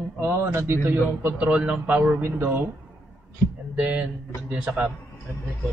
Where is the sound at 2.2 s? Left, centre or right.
Right.